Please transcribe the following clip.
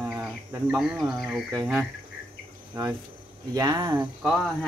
Đánh bóng ok ha. Rồi giá có.